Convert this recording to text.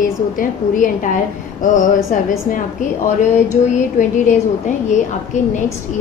Days होते हैं पूरी एंटायर सर्विस में आपकी, और जो ये 20 डेज होते हैं ये आपके नेक्स्ट।